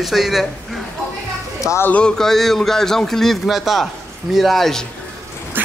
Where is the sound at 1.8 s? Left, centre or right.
Centre.